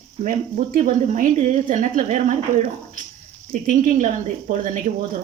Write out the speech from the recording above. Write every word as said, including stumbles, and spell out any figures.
மெ- புத்தி வந்து மைண்டு சில நேரத்தில் வேறு மாதிரி போயிடும். திங்கிங்கில் வந்து பொழுதன்னைக்கு ஓதுறோம்.